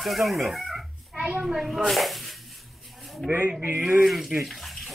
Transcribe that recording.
짜장면. Maybe a little bit.